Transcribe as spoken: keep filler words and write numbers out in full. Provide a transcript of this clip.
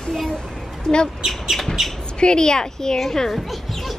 No. Nope. It's pretty out here, huh?